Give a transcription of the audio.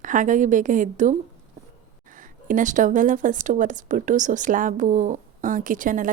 ಹಾಗಾಗಿ ಬೇಗ ಎದ್ದು ಇನ್ನು ಸ್ಟವ್ವೆಲ್ಲ ಫಸ್ಟು ಒರೆಸ್ಬಿಟ್ಟು, ಸೊ ಸ್ಲ್ಯಾಬು, ಕಿಚನೆಲ್ಲ.